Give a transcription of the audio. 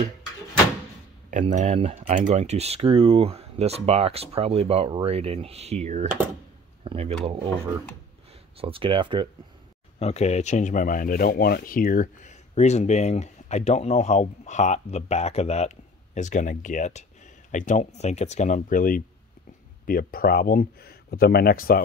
And then I'm going to screw this box probably about right in here, or maybe a little over. So let's get after it. Okay, I changed my mind. I don't want it here. Reason being, I don't know how hot the back of that is going to get. I don't think it's going to really be a problem. But then my next thought